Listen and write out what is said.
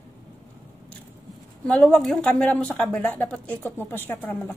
Maluwag yung camera mo sa kabila. Dapat ikot mo pa siya para malaki.